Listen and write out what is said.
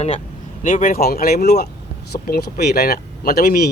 เนี่ยนี่เป็นของอะไรไม่รู้อะสปงสปีดอะไรเนี่ยมันจะไม่มี